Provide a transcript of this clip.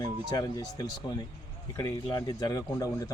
మేము విచారం చేసి తెలుసుకొని ఇక్కడ ఇలాంటివి జరగకుండా ఉండే.